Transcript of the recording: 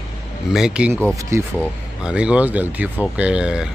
Making of Tifo, amigos, del tifo que